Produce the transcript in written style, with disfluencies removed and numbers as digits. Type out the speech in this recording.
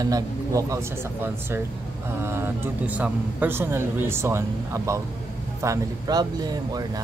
Nag-walk out siya sa concert due to some personal reason about family problem or na.